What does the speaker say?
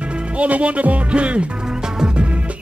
All the Wonderbar crew.